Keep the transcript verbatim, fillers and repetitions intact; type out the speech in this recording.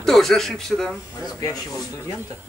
Тоже ошибся, да. Спящего студента?